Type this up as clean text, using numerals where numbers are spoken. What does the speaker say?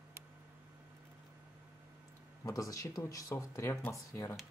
Водозащита у часов 3 атмосферы.